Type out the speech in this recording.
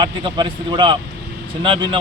ఆర్థిక పరిస్థితి కూడా చిన్నాభిన్నం.